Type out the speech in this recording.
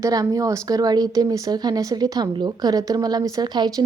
तर आम्ही ऑस्करवाडी इथे मिसळ खाण्यासाठी थांबलो. खरं तर मला मिसळ खायची.